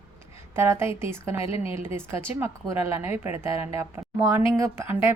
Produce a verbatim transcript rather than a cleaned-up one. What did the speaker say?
తర్వాత ఇది తీసుకొని వెళ్ళి నీళ్ళు తీసుకొచ్చి మాకు కూరలు అనేవి పెడతారండి. అప్పుడు మార్నింగ్ అంటే.